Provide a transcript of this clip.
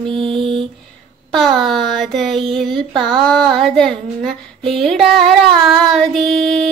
പാതയിൽ പാദങ്ങളിടറാതെ.